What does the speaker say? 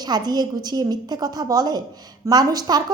সাজিয়ে গুছিয়ে মিথ্যে কথা বলে, মানুষ তার।